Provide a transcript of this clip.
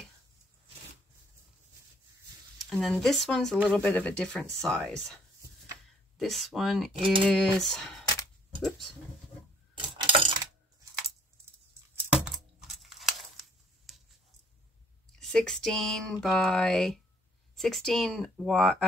And then this one's a little bit of a different size. This one is, oops, 16 by 16